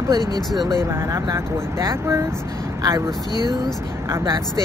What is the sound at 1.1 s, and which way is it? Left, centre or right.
Speech, right.